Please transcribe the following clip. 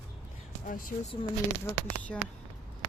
А ще ось у мене є два куща.